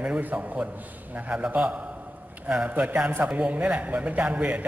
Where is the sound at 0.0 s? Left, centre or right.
Right.